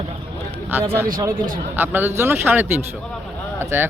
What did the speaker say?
আচ্ছা, 350। আপনাদের জন্য 350। আচ্ছা।